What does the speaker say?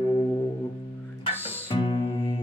Si.